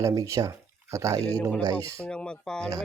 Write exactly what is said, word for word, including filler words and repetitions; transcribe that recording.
Lamig siya at uh, iinom, guys. Ayan.